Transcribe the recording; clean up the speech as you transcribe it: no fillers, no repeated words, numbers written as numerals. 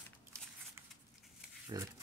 Really?